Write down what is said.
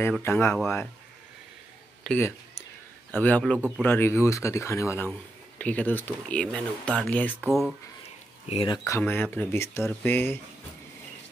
यहाँ पर टंगा हुआ है, ठीक है। अभी आप लोग को पूरा रिव्यू इसका दिखाने वाला हूँ, ठीक है दोस्तों। ये मैंने उतार लिया इसको, ये रखा मैं अपने बिस्तर पे।